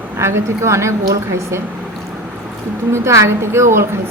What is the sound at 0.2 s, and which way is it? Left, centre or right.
Speech, right.